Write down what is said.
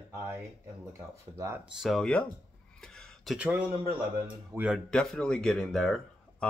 Eye and look out for that. So yeah, tutorial number 11. We are definitely getting there.